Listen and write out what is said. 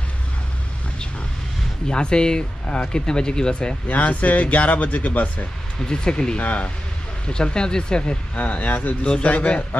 अच्छा, यहाँ से कितने बजे की बस है? यहाँ से 11 बजे की बस है उजितसे के लिए। हाँ। तो चलते हैं उजितसे फिर। हाँ, यहाँ से 200 रुपये।